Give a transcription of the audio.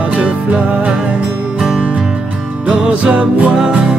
Butterfly, dans un mois.